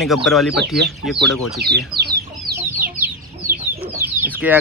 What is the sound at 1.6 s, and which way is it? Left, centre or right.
Speech, right.